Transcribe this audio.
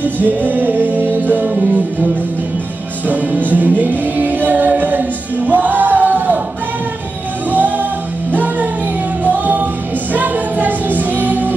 界都无用，宠着你的人是我。为了你而活，为了你而梦，想要再相信。